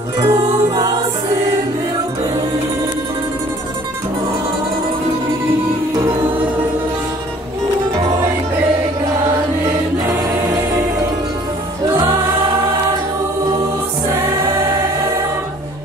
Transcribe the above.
Por você, meu bem. Foi pegar neném lá no céu.